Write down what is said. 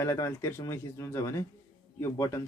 यसलाई तपाईँले तेर्सोमै खिच्नुहुन्छ भने यो बटन।